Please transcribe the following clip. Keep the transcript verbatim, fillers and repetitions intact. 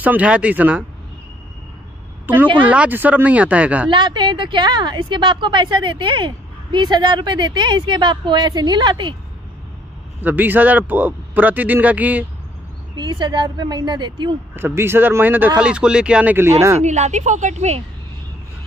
समझाए थे इतना, तुम लोग को लाज शर्म नहीं आता है क्या? लाते हैं तो क्या, इसके बाप को पैसा देते हैं, बीस हजार रुपए देते हैं इसके बाप को, ऐसे नहीं लाते। तो बीस हजार प्रतिदिन का की? बीस हजार रुपए महीना देती हूँ। अच्छा, बीस हजार महीना दे खाली इसको लेके आने के लिए ना? नहीं लाती फोकट में।